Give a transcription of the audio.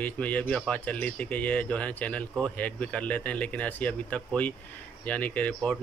बीच में ये भी अफवाह चल रही थी कि ये जो है चैनल को हैक भी कर लेते हैं, लेकिन ऐसी अभी तक कोई यानी कि रिपोर्ट।